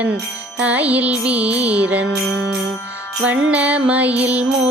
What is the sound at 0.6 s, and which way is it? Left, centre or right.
Music, right.